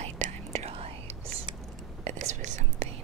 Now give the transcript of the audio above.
Nighttime drives. This was something.